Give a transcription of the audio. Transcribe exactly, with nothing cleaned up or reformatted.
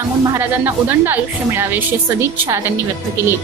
सांगून महाराजांना उदंड आयुष्य मिळावे अशी सदिच्छा त्यांनी व्यक्त केली.